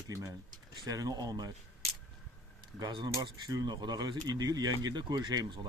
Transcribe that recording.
Tabriklayman. Ishlaringga omad. Gazini bosib ishlayveringlar. Xudo xohlasa, endigi yil yangi yilda ko'rishaymiz, xudo.